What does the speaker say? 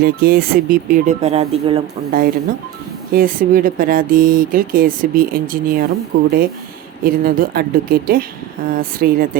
KSBPയുടെ പരാതികളും ഉണ്ടായിരുന്നു. KSBയുടെ പരാതികൾ KSB എഞ്ചിനീയറും കൂടെ ഇരുന്നത് അഡ്വക്കേറ്റ് ശ്രീലത.